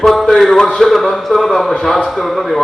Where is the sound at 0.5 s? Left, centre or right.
Centre.